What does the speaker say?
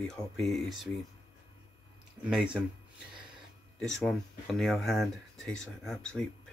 Hoppy. It used to be amazing. This one, on the other hand, tastes like absolute.